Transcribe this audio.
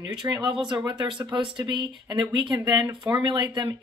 Nutrient levels are what they're supposed to be, and that we can then formulate them.